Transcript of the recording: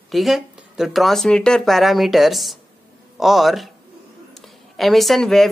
ठीक है, तो ट्रांसमीटर पैरामीटर्स और एमिशन वेव।